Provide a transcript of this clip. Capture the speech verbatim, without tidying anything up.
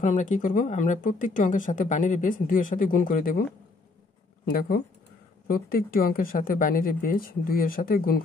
এখন আমরা কি করব? আমরা প্রত্যেকটি অঙ্কের সাথে বাইনারি বেস দুইয়ের সাথে গুণ করে দেব। দেখো, প্রত্যেকটি অঙ্কের সাথে বাইনারি বেস দুইয়ের সাথে গুণ।